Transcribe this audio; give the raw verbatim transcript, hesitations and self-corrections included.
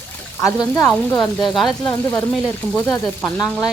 அது வந்து அவங்க அந்த காலத்தில் வந்து வறுமையில் இருக்கும்போது அதை பண்ணாங்களா.